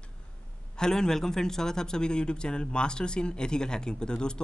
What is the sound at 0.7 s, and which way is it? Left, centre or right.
A man's voice, centre.